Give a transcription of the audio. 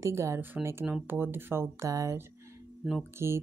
E garfo, né, que não pode faltar no kit.